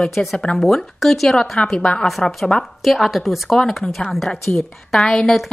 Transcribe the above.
1979 គឺជារដ្ឋាភិបាលអត់ស្របច្បាប់ គេអត់ទទួលស្គាល់នៅក្នុងឆាកអន្តរជាតិ។ តែនៅ